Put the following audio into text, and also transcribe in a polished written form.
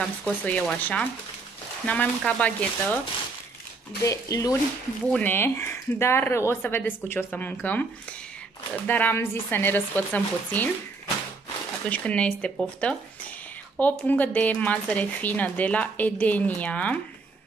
Am scos-o eu așa. N-am mai mâncat baghetă de luni bune, dar o să vedeți cu ce o să mâncăm. Dar am zis să ne răsfățăm puțin atunci când ne este poftă. O pungă de mazăre fină de la Edenia.